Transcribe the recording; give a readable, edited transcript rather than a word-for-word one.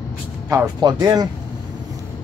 Power's plugged in.